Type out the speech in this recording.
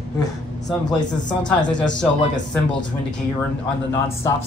Some places, sometimes they just show like a symbol to indicate you're on the non-stop.